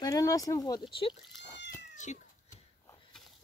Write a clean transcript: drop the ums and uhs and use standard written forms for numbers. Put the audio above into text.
Переносимо воду. Чик, чик.